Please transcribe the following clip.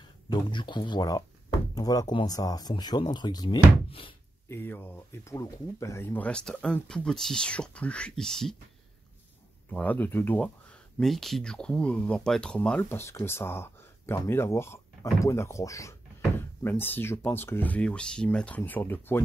Donc du coup, voilà. Voilà comment ça fonctionne, entre guillemets. Et pour le coup, ben, il me reste un tout petit surplus ici. Voilà, de deux doigts. Mais qui du coup va pas être mal parce que ça permet d'avoir un point d'accroche. Même si je pense que je vais aussi mettre une sorte de poignée.